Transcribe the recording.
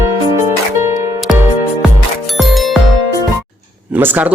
નમસ્કાર.